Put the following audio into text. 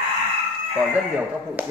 Còn rất nhiều các phụ kiện.